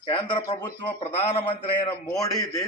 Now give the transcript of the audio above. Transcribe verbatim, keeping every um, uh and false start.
కేంద్ర ప్రభుత్వ ప్రధానమంత్రి అయిన మోడీ.